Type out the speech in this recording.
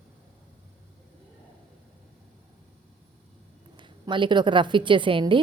మళ్ళీ ఇక్కడ ఒక రఫ్ ఇచ్చేసేయండి.